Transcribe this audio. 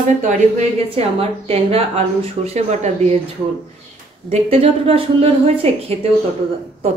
তৈরি হয়ে গেছে আমার ট্যাংরা আলু সর্ষে বাটা দিয়ে ঝোল। দেখতে যতটা সুন্দর হয়েছে খেতেও ততটা।